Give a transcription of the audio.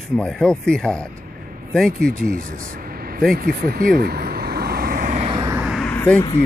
For my healthy heart. Thank you, Jesus. Thank you for healing me. Thank you.